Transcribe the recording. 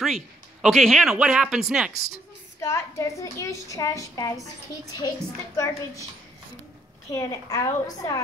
Three. Okay, Hannah, what happens next? Scott doesn't use trash bags. He takes the garbage can outside.